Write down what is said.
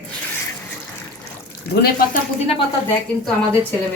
ধনে পাতা পুদিনা পাতা দেয়, কিন্তু আমাদের ছেলে।